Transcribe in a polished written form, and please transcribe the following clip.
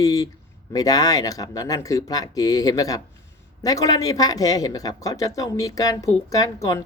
ไม่ได้นะครับนั่นคือพระเกเห็นไหมครับ ในกรณีพระแท้เห็นไหมครับเขาจะต้องมีการผูกการก่อน